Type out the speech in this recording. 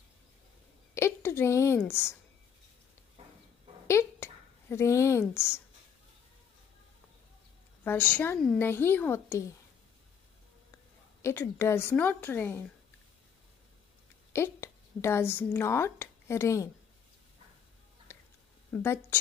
It rains. It rains. वर्षा नहीं होती। It does not rain. It does not rain. बच्चे।